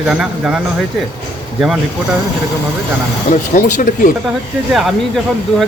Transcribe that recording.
জানানো হয়েছে, যেমন রিপোর্ট আসবে সেরকমভাবে জানানো হবে। মানে সমস্যাটা কি হচ্ছে? সেটা হচ্ছে যে আমি যখন দু